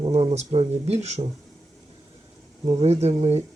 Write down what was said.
Вона насправді більша, але видимий.